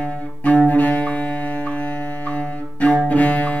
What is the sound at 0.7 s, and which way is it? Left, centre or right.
Cello, left.